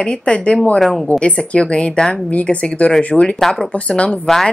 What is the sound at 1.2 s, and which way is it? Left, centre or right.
Speech, left.